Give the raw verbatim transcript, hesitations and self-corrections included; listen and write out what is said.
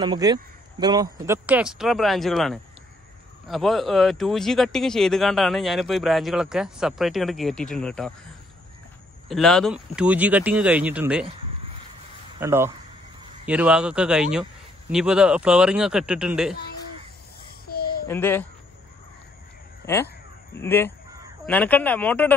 നമുക്ക് ഇത് ഇതൊക്കെ എക്സ്ട്രാ ബ്രാഞ്ചുകളാണ്. അപ്പോൾ to G cutting ചെയ്ത് കണ്ടാണ് ഞാനിപ്പോൾ ഈ ബ്രാഞ്ചുകളൊക്കെ സെപ്പറേറ്റ് കണ്ട് കയറ്റിയിട്ടുണ്ട് കേട്ടോ. എല്ലാതും to G cutting കഴിഞ്ഞിട്ടുണ്ട് കണ്ടോ. ഈ ഒരു ഭാഗമൊക്കെ കഴിഞ്ഞു. ഇനിയിപ്പോൾ ഫ്ലവറിങ് ഒക്കെ ഇട്ടിട്ടുണ്ട്. എന്തേ ഏ എന്തേ നനക്കണ്ട, മോട്ടോർ.